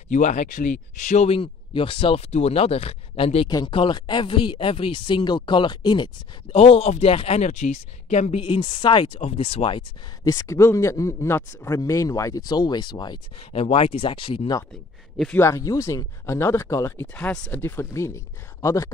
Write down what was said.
You are actually showing yourself to another, and they can color every single color in it. All of their energies can be inside of this white. This will not remain white, it's always white, and white is actually nothing. If you are using another color, it has a different meaning. Other